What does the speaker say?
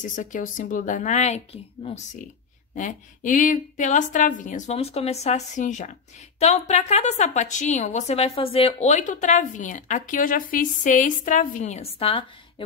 Se isso aqui é o símbolo da Nike, não sei, né? E pelas travinhas, vamos começar assim já. Então, pra cada sapatinho, você vai fazer 8 travinhas. Aqui eu já fiz 6 travinhas, tá? Eu